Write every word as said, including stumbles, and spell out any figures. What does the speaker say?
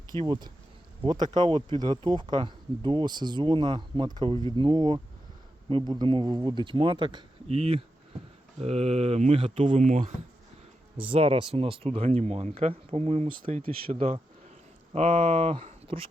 Такі от, от така от підготовка до сезону матковивідного. Ми будемо виводити маток і е, ми готуємо. Зараз у нас тут ганіманка, по-моєму, стоїть ще, да. А трошки.